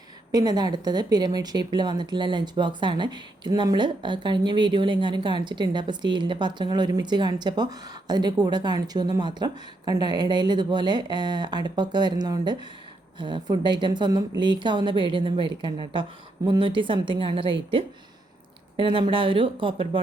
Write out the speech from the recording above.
പിന്നെ അത് അടുത്തത് പിരമിഡ് ഷേപ്പിൽ വന്നിട്ടുള്ള ലഞ്ച് ബോക്സ് ആണ്. ഇത് നമ്മൾ കഴിഞ്ഞ വീഡിയോയിൽ എങ്ങാനും കാണിച്ചിട്ടുണ്ട്. അപ്പോൾ സ്റ്റീലിന്റെ പാത്രങ്ങൾ ഒരുമിച്ച് കാണിച്ചപ്പോൾ അതിന്റെ കൂടെ കാണിച്ചു എന്ന് മാത്രം. കണ്ടോ, ഇടയിൽ ഇതുപോലെ അടുപ്പൊക്കെ വരുന്നതുകൊണ്ട് ഫുഡ് ഐറ്റംസ് ഒന്നും ലീക്കാവുന്ന പേടിയൊന്നും പേടിക്കണ്ട കേട്ടോ. 300 സംതിങ് ആണ് റേറ്റ്. പിന്നെ നമ്മുടെ ആ ഒരു കോപ്പർ.